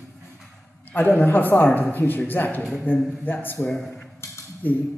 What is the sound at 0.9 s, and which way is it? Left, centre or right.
Speech, left.